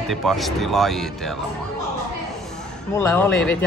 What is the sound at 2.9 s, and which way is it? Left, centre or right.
Speech, centre.